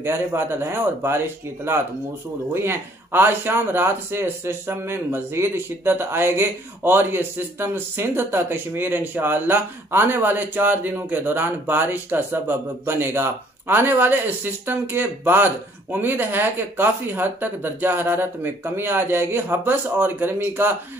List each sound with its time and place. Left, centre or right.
0.0 s speech: right